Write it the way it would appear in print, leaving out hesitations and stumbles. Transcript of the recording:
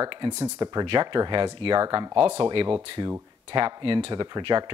And since the projector has eARC, I'm also able to tap into the projector.